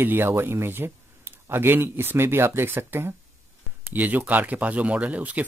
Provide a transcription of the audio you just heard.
लिया हुआ इमेज है। अगेन इसमें भी आप देख सकते हैं, ये जो कार के पास जो मॉडल है उसके।